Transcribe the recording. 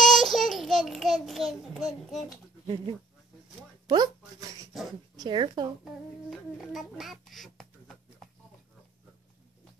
Whoop. Careful.